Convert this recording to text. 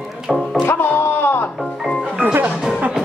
Come on!